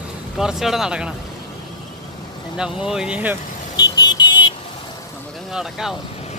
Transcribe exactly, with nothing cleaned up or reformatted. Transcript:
കുറച്ചുകൂടെ നടക്കണം. എന്റെ അമ്മോ, ഇനി നമുക്കങ്ങ് നടക്കാമോ?